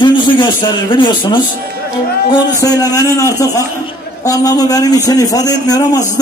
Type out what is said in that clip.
Gücünüzü gösterir biliyorsunuz. Onu söylemenin artık anlamı benim için ifade etmiyor ama siz